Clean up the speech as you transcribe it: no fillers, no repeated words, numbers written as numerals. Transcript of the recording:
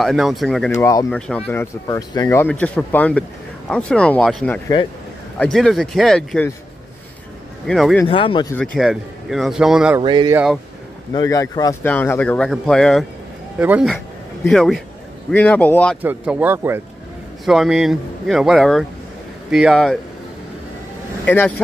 Announcing like a new album or something. That's the first single. I mean, just for fun, but I don't sit around watching that shit. I did as a kid because, you know, we didn't have much as a kid. You know, someone had a radio, another guy crossed down had like a record player. It wasn't, you know, we didn't have a lot to work with. So, I mean, you know, whatever. And that's